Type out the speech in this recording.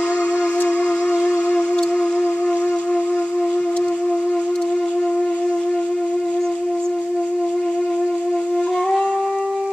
(no speech)